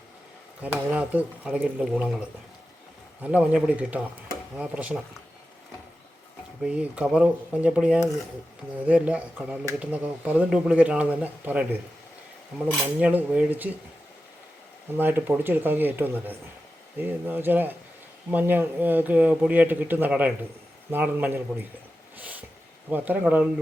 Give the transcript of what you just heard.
കാരണം അതിനകത്ത് അടങ്ങിയിട്ടുള്ള ഗുണങ്ങൾ. നല്ല മഞ്ഞൾപ്പൊടി കിട്ടണം, അതാ പ്രശ്നം. അപ്പോൾ ഈ കവറ് മഞ്ഞൾപ്പൊടി ഞാൻ ഇതല്ല, കടകളിൽ കിട്ടുന്ന പലതും ഡ്യൂപ്ലിക്കേറ്റ് ആണെന്ന് തന്നെ പറയേണ്ടി വരും. നമ്മൾ മഞ്ഞൾ മേടിച്ച് നന്നായിട്ട് പൊടിച്ചെടുക്കാമെങ്കിൽ ഏറ്റവും നല്ലത്. ഈ ചില മഞ്ഞൾ പൊടിയായിട്ട് കിട്ടുന്ന കടയുണ്ട്, നാടൻ മഞ്ഞൾപ്പൊടിയൊക്കെ. അപ്പോൾ അത്തരം കടകളിൽ.